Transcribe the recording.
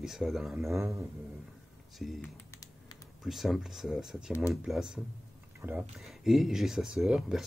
Ça dans la main, c'est plus simple, ça tient moins de place. Voilà. Et j'ai sa sœur,